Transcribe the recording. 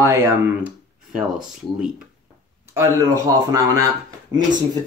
I fell asleep. I had a little half an hour nap. Meeting for